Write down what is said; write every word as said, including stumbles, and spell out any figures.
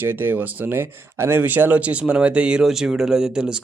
అయితే వస్తున్నాయి అనే విషయాలు వచ్చేసి మనమైతే ఈ రోజు వీడియోలో అయితే తెలుసు.